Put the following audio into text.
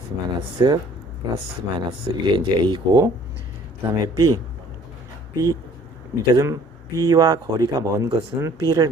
마이너스 플러스 마이너스 이게 이제 A고, 그 다음에 B 이제 좀 B와 거리가 먼 것은 B를